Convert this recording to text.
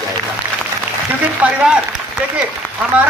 जाएगा। क्योंकि परिवार, देखिए हमारा।